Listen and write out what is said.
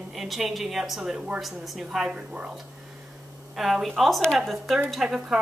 and changing it up so that it works in this new hybrid world. We also have the third type of car.